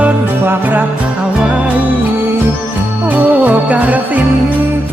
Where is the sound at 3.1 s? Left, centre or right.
Right.